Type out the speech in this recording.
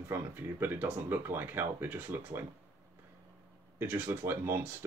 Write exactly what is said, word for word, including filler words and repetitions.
In front of you, but it doesn't look like help. It just looks like it just looks like monsters.